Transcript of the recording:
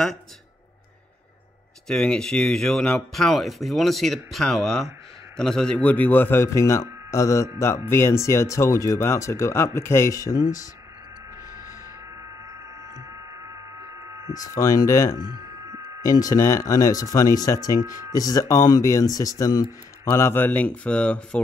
It's doing its usual. Now power, if you want to see the power, then I suppose it would be worth opening that VNC I told you about. So go applications. Let's find it. Internet. I know it's a funny setting. This is an Armbian system. I'll have a link for